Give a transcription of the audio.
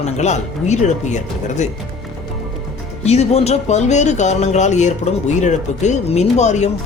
காரணங்களால் உயிரிழப்பு ஏற்படுகிறது. இதுபோன்ற பல்வேறு காரணங்களால் ஏற்படும் உயிரிழப்புக்கு மின்வாரியம்.